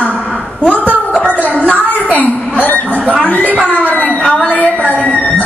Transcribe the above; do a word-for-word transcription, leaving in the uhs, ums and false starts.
ஒருத்தர் ஊக்கப்படுத்தல, நான் இருக்கேன். கண்டிப்பா நான் வருவேன், கவலையே படாதீங்க.